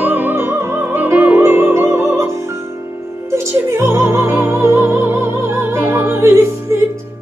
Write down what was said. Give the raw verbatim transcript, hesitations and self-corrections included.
De ce mi-ai fript?